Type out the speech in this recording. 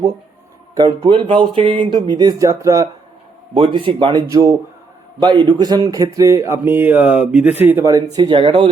কারণ 12 হাউস থেকে কিন্তু বিদেশ যাত্রা, বৈদেশিক বাণিজ্য বা এডুকেশন ক্ষেত্রে আপনি বিদেশে যেতে পারেন, সেই জায়গাটাও।